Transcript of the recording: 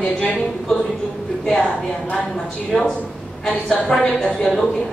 They're joining because we do prepare their learning materials, and it's a project that we are looking